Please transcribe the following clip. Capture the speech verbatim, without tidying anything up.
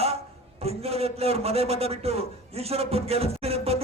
ತಿಂಗಳಗಟ್ಲೆ ಅವ್ರ ಮನೆ ಮಠ ಬಿಟ್ಟು ಈಶ್ವರಪ್ಪನ್ ಗೆಲ್ಲಿಸ್ತೀನಿ ಅಂತ ಬಂದು.